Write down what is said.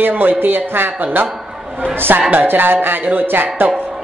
មួយគាថាប៉ុណ្ណោះ សត្វដ៏ច្រើនអាចរួចចាកទុក្ខ។